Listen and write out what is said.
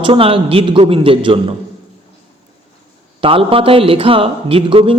রচনা গীতগোবিন্দের জন্য। তালপাতায় লেখা গীতগোবিন্দ।